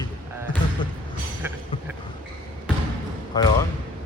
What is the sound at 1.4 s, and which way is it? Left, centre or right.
Music, centre.